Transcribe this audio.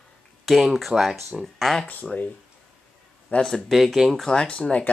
Game collection. Actually, that's a big game collection.